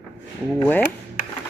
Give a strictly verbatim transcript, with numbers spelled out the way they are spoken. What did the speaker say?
Ou wè?